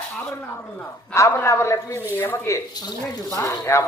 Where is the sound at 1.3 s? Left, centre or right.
Left.